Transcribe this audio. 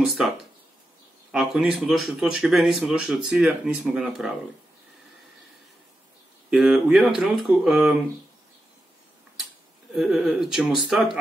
Stati. Ako nismo došli do točke B, nismo došli do cilja, nismo ga napravili. U jednom trenutku ćemo stati.